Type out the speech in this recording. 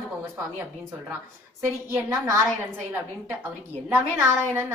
சுவாமி அப்படின்னு சொல்றான். சரி, எல்லாம் நாராயணன் செயல் அப்படின்ட்டு அவருக்கு எல்லாமே நாராயணன்.